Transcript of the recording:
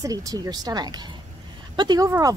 To your stomach. But the overall